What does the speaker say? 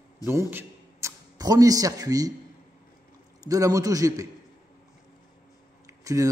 Donc, premier circuit de la MotoGP. Tu les